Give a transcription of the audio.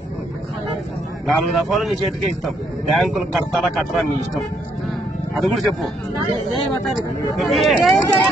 4 దఫాలు నీ చేతికే ఇస్తాం. బ్యాంకులు కడతారా కట్టరా మీ ఇష్టం, అది కూడా చెప్పు.